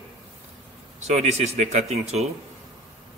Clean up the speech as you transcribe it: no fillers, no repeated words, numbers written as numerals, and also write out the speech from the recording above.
So this is the cutting tool.